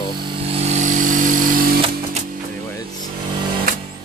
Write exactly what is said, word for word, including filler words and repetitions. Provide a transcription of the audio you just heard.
Anyways.